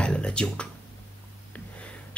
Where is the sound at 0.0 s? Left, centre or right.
Left.